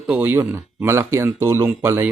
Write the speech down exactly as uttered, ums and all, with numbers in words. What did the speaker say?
Totoo yun. Malaki ang tulong pala.